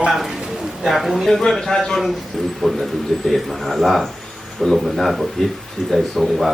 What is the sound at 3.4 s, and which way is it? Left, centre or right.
Speech, centre.